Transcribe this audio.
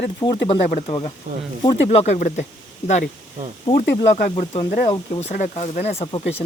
ಇದು ಪೂರ್ತಿ ಬಂದಾಗ್ಬಿಡುತ್ತೆ. ಅವಾಗ ಪೂರ್ತಿ ಬ್ಲಾಕ್ ಆಗಿಬಿಡುತ್ತೆ ದಾರಿ. ಪೂರ್ತಿ ಬ್ಲಾಕ್ ಆಗಿಬಿಡ್ತು ಅಂದರೆ ಅವಕ್ಕೆ ಉಸಿರಾಡೋಕ್ಕಾಗ್ದೇ ಸಫೋಕೇಶನ್.